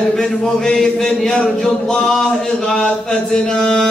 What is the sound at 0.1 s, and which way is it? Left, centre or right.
Speech, centre.